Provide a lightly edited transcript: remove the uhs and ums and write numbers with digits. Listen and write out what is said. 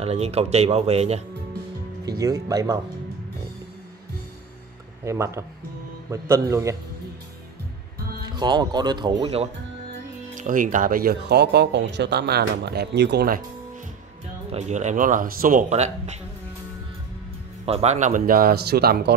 Đây là những cầu chì bảo vệ nha. Phía dưới bảy màu. Thấy mặt không? Mới tinh luôn nha. Khó mà có đối thủ nha các bác. Ở hiện tại bây giờ khó có con 68A nào mà đẹp như con này. Rồi giờ em nó là số 1 rồi đấy. Rồi bác nào mình sưu tầm con.